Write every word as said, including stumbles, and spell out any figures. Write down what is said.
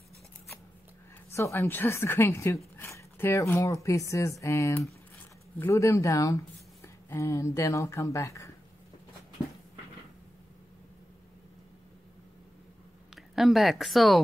So I'm just going to tear more pieces and glue them down, and then I'll come back. I'm back. So